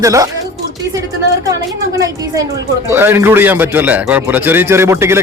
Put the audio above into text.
കുർത്തീസ് എടുക്കുന്നവർക്കാണെങ്കിൽ നമുക്ക് നൈറ്റീസ് അതിന്റെ ഉള്ളിൽ കൊടുക്കാം. ഇൻക്ലൂഡ് ചെയ്യാൻ പറ്റുമല്ലേ? കുഴപ്പമില്ല. ചെറിയ ചെറിയ ബൊട്ടിക്കിലൊക്കെ.